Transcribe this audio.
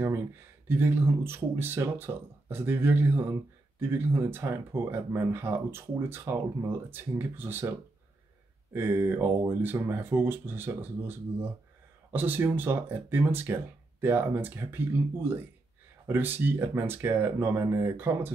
Om en, det er i virkeligheden utrolig selvoptaget. Altså det er i virkeligheden et tegn på, at man har utroligt travlt med at tænke på sig selv, og ligesom have fokus på sig selv osv. osv. Og så siger hun så, at det man skal, det er, at man skal have pilen ud af. Og det vil sige, at man skal, når man kommer til